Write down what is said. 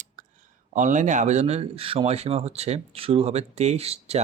অনলাইনে আবেদনের সময়সীমা হচ্ছে শুরু হবে 23/4।